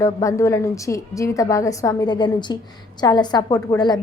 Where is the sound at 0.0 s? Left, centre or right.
Centre.